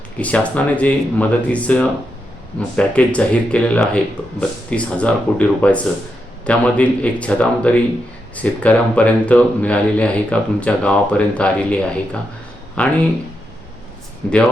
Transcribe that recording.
की शासनाने जे मदतीचं पॅकेज जाहीर केलेलं आहे 32,000 कोटी रुपयाचं, त्यामधील एक छदाम तरी शेतकऱ्यांपर्यंत मिळालेले आहे का, तुमच्या गावापर्यंत आलेली आहे का? आणि देवा.